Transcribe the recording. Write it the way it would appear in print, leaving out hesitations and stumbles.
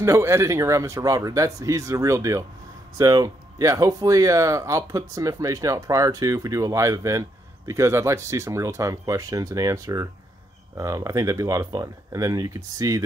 No editing around Mr. Robert. He's the real deal. So yeah, hopefully I'll put some information out prior to if we do a live event, because I'd like to see some real-time questions and answer. I think that'd be a lot of fun. And then you could see.